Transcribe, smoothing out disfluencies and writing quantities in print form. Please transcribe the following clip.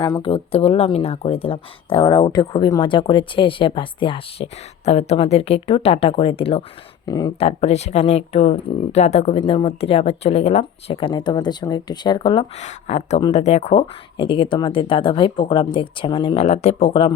আমাকে উঠতে বললো, আমি না করে দিলাম। তাই ওরা উঠে খুবই মজা করেছে, এসে ভাসতে হাসছে। তবে তোমাদেরকে একটু টাটা করে দিল। তারপরে সেখানে একটু রাধা গোবিন্দর মন্দিরে আবার চলে গেলাম, সেখানে তোমাদের সঙ্গে একটু শেয়ার করলাম। আর তোমরা দেখো এদিকে তোমাদের দাদাভাই প্রোগ্রাম দেখছে, মানে মেলাতে প্রোগ্রাম।